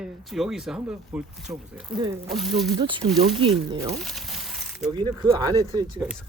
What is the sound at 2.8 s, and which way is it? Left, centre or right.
Speech, centre.